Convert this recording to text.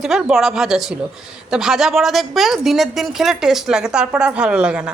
বড়া ভাজা ছিল। তো ভাজা বড়া দেখবে দিনের দিন খেলে টেস্ট লাগে, তারপর আর ভালো লাগে না।